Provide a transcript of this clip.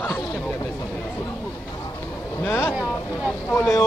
Ne? Ole.